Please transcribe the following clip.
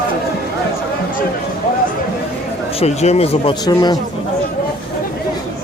Przejdziemy, zobaczymy.